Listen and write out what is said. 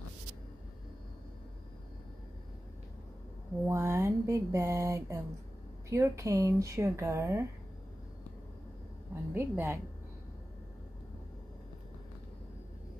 One big bag of pure cane sugar. One big bag.